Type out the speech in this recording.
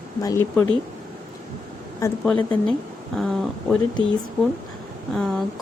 മല്ലിപ്പൊടി, അതുപോലെ തന്നെ 1 ടീസ്പൂൺ.